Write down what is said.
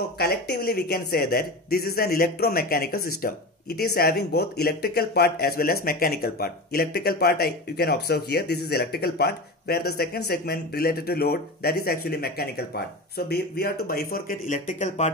So collectively we can say that this is an electromechanical system. It is having both electrical part as well as mechanical part. Electrical part you can observe here, this is electrical part, where the second segment related to load, that is actually mechanical part. So we have to bifurcate electrical part.